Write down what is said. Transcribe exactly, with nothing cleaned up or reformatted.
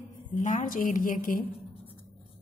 Large area के।